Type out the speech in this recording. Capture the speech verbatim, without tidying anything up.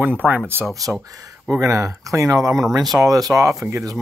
Wouldn't prime itself. So we're gonna clean all, I'm gonna rinse all this off and get as much.